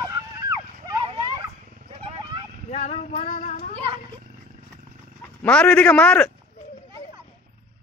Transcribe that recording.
मार वेदिका मार.